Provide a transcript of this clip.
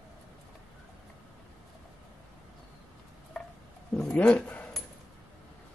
There we go.